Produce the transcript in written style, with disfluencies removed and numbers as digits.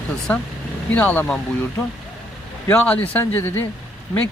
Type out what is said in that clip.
Kılsam yine alamam buyurdu. Ya Ali sence dedi.